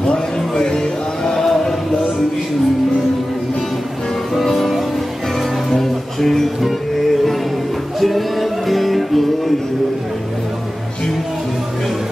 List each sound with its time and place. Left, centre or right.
0.1 s speech: left
1.3 s a sound: centre
4.4 s music: centre